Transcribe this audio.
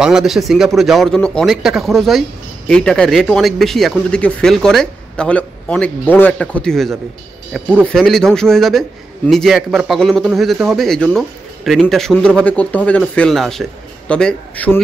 বাংলাদেশে সিঙ্গাপুরে যাওয়ার জন্য অনেক টাকা খরচ হয়, এই টাকায় রেটও অনেক বেশি। এখন যদি কেউ ফেল করে তাহলে অনেক বড় একটা ক্ষতি হয়ে যাবে, পুরো ফ্যামিলি ধ্বংস হয়ে যাবে, নিজে একবার পাগলের মতন হয়ে যেতে হবে। এই জন্য ট্রেনিংটা সুন্দরভাবে করতে হবে যেন ফেল না আসে। তবে শুনলে।